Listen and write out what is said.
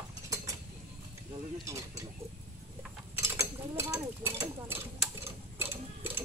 জলের সমস্যা না।